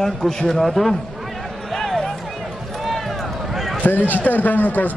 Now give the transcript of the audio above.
Ancu și Radu. Felicitări, domnul Cosmin.